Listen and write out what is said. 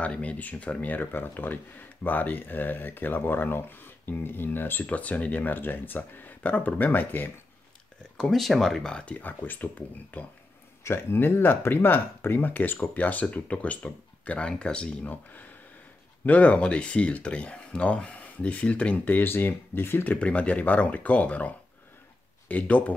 Medici, infermieri, operatori vari che lavorano in situazioni di emergenza. Però il problema è che come siamo arrivati a questo punto? Cioè, prima che scoppiasse tutto questo gran casino, noi avevamo dei filtri, no? Dei filtri intesi, dei filtri prima di arrivare a un ricovero e dopo.